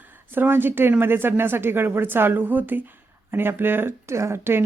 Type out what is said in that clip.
सर्वांची ट्रेनमध्ये चढण्यासाठी गडबड चालू होती आणि आपल्या ट्रेन.